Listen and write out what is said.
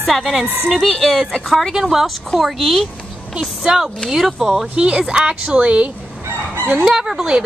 7, and Snoopy is a Cardigan Welsh Corgi. He's so beautiful. He is actually, you'll never believe